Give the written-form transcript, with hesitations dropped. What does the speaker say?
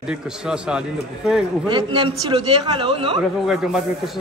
Ke sa, sardine pou fé, ou fé. Néna in ti lodèr la-o, non ? Ou la fé rougay tomat, ke sa.